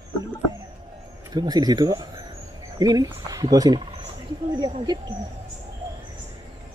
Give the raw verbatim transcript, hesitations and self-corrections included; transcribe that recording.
Itu masih di situ kok. Ini nih, di bawah sini. Tadi kalau dia kaget gimana?